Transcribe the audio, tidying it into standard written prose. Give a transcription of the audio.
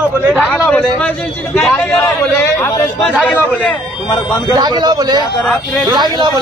बिठा के लाओ बोले, बिठा के लाओ बोले, बिठा के लाओ बोले, बिठा के लाओ बोले, बिठा के लाओ।